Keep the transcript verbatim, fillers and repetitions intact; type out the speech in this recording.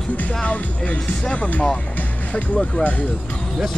two thousand seven model. Take a look right here. This